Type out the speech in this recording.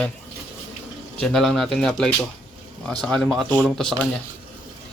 Diyan na lang natin i-apply to. Baka sakali makatulong to sa kanya.